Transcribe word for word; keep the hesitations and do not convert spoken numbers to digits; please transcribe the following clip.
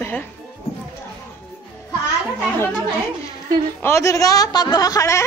है। और दुर्गा पग खड़ा है।